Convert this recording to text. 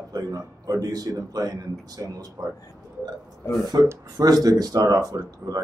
Playground, or do you see them playing in St. Louis Park? First, they can start off with like.